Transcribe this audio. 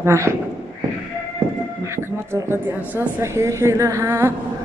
Maxkamadda warqadii aan soo saxiixi lahaa.